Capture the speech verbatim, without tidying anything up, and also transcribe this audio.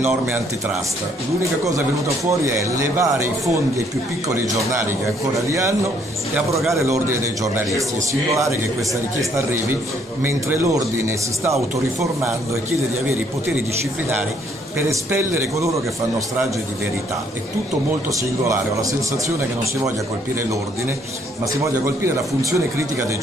Norme antitrust. L'unica cosa venuta fuori è levare i fondi ai più piccoli giornali che ancora li hanno e abrogare l'ordine dei giornalisti. È singolare che questa richiesta arrivi mentre l'ordine si sta autoriformando e chiede di avere i poteri disciplinari per espellere coloro che fanno strage di verità. È tutto molto singolare, ho la sensazione che non si voglia colpire l'ordine, ma si voglia colpire la funzione critica dei